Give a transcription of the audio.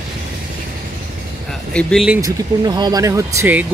এই বিল্ডিং ঝুঁকিপূর্ণ হওয়া মানে হচ্ছে।